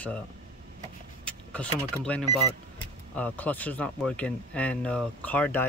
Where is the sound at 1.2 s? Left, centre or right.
Centre.